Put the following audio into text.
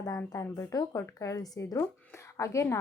ಅಂತ ಅಂದ್ಬಿಟ್ಟು ಕೊಟ್ಟು ಕಳಿಸಿದ್ರು. ಹಾಗೆ.